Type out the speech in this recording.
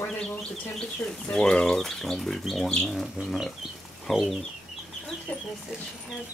Where they want the temperature at 70? Well, it's gonna be more than that in that hole. Oh, Tiffany said she has.